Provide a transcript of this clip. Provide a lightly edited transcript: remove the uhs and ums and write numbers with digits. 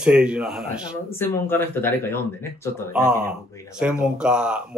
政治の話。専門家の人誰か呼んでね、ちょっと焼肉食いながら。専門家。